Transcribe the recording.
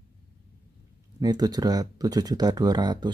Ini 7.200.000.